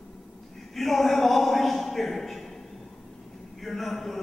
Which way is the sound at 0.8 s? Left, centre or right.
Centre.